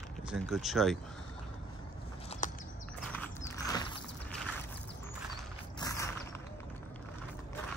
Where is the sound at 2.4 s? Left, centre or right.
Left.